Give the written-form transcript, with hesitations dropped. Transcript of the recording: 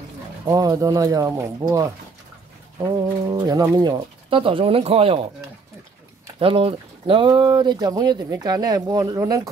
Tus no yog maum npua. Yog no me nyuam tab tom zoo neeb kho yom. Cov laus no, nej cov phooj ywg tim Meskas nej npua zoo neeb kho.